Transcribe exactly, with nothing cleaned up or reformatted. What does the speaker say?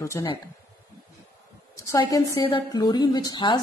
Hydrogen atom. So I can say that chlorine, which has